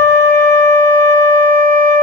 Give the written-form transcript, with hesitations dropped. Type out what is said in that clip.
(no speech)